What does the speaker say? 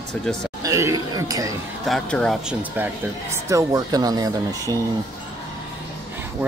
So just, okay, Doctor Options back. They're still working on the other machine. We're